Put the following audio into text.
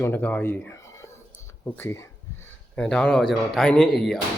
ကျွန်းတံခါးကြီး။ Okay အဲဒါတော့ကျွန်တော် dining area။